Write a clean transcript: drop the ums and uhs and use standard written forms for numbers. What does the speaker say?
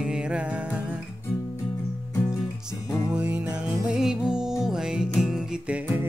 Sa buhay ng may buhay, inggitera.